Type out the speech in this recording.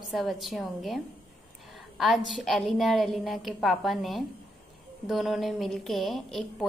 सब अच्छे होंगे। आज एलिना और एलिना के पापा ने दोनों ने मिलके एक।